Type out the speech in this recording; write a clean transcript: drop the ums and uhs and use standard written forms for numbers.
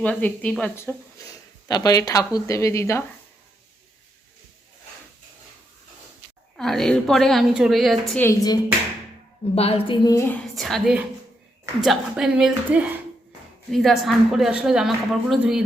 দেখতেই পাচ্ছ। তারপরে ঠাকুর দেবে দিদা। আর এরপরে আমি চলে যাচ্ছি এই যে বালতি নিয়ে ছাদে জামা প্যান্ট মেলতে। দিদা স্নান করে আসলো, জামা কাপড়গুলো ধুয়ে।